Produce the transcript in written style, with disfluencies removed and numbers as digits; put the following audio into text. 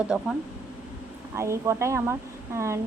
তখন। আর এই কটাই আমার।